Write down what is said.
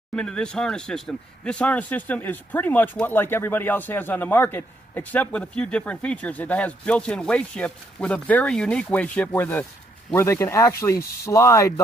Into this harness system. This harness system is pretty much what like everybody else has on the market, except with a few different features. It has built-in weight shift with a very unique weight shift where they can actually slide the